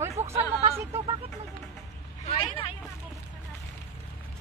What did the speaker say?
Uy, buksan mo kasi ito. Bakit may ganyan? Ayun na, ayun na. Bubuksan natin.